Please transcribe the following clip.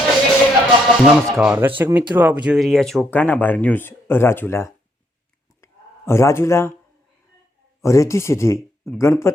નમસ્કાર દર્શક મિત્રો, આપ જોઈ રહ્યા છો કાનાબાર ન્યૂઝ રાજુલા. રાજુલા રિદ્ધિ સિદ્ધિ ગણપત.